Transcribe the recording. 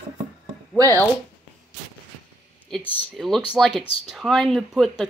Well, it looks like it's time to put the